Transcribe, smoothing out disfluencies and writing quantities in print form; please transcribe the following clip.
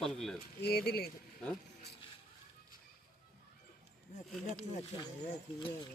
పలుకులేదు. ఏది లేదు. ఆ?